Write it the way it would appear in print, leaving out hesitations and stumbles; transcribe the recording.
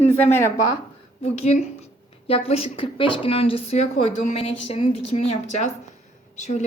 Hepinize merhaba. Bugün yaklaşık 45 gün önce suya koyduğum menekşenin dikimini yapacağız. Şöyle.